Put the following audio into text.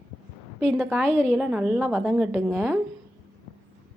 இப்போ இந்த காய்கறியெல்லாம் நல்லா வதங்கட்டுங்க.